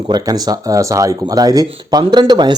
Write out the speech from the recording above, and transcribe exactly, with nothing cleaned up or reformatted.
കുറയ്ക്കാൻ സ- ആ, സഹായിക്കും. അതായത് പന്ത്രണ്ട് വയസ്സ്.